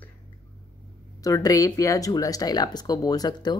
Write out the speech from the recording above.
तो ड्रेप या झूला स्टाइल आप इसको बोल सकते हो।